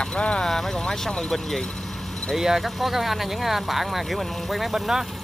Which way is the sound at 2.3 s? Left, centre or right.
Centre.